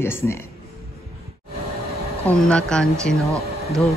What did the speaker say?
ですね。こんな感じの洞